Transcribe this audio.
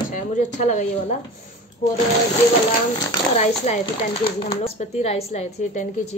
अच्छा है, मुझे अच्छा लगा ये वाला। और ये वाला राइस लाए थे 10 kg, हम लोग बासमती राइस लाए थे 10 kg।